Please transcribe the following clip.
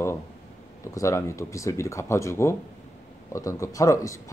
또 그 사람이 또 빚을 미리 갚아주고 어떤 그 8억,